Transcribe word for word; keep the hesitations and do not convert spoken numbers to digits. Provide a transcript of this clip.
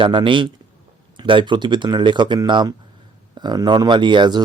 জানা নেই, তাই প্রতিবেদনের লেখকের নাম নর্মালি অ্যাজ।